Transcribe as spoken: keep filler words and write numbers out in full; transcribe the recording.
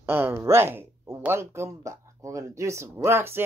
Alright, welcome back. We're gonna do some Roxanne.